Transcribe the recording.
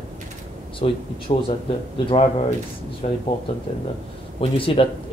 So it shows that the driver is very important. And when you see that.